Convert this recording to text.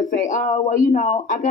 Say, oh, well, you know, I got.